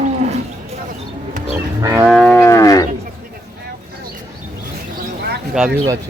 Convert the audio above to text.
গাভী বাছুর।